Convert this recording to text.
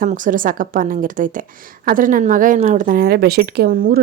ಮುಗಿಸಿದ್ರೆ ಸಾಕಪ್ಪ ಅನ್ನಂಗಿರ್ತೈತೆ. ಆದರೆ ನನ್ನ ಮಗ ಏನು ಮಾಡ್ಬಿಡ್ತಾನೆ ಅಂದರೆ, ಬೆಡ್ಶೀಟ್ಗೆ ಒಂದು ಮೂರು.